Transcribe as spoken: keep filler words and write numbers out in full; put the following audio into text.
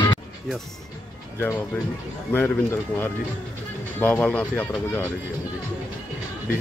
Yes, जय बाबा जी। मैं रविंद्र कुमार जी, बाबा बालकनाथ यात्रा को जा रहे जी हम जी।